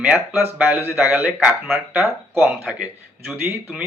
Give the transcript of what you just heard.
Math plus biology দাগালে কাটমার্কটা কম থাকে। যদি তুমি